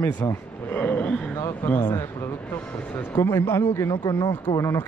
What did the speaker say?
Mesa. Pues si no conoce el producto, pues es Como algo que no conozco, bueno, nos